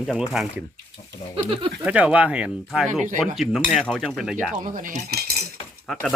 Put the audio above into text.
จังรู้ทางกิน เขาเจ้าว่าเห็นถ่ายรูปคนกินน้ำแน่เขาจังเป็นระยะ ของไม่เคยได้ไง พักกระ